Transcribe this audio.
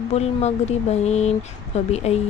المغربين. فبأي.